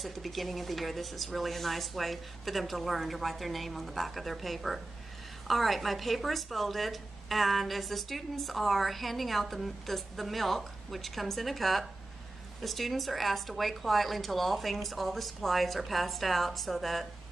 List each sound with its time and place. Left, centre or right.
0.0 s speech: centre